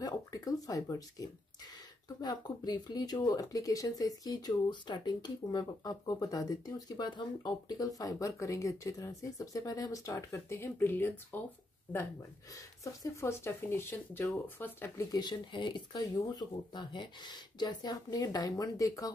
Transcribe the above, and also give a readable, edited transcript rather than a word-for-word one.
है optical fibres के। तो मैं आपको ब्रीफली जो एप्लीकेशन है इसकी जो स्टार्टिंग की वो मैं आपको बता देती हूँ, उसके बाद हम ऑप्टिकल फाइबर करेंगे अच्छी तरह से। सबसे पहले हम स्टार्ट करते हैं brilliance of diamond. सबसे फर्स्ट डेफिनेशन जो फर्स्ट एप्लीकेशन है इसका यूज़ होता है, जैसे आपने डायमंड देखा।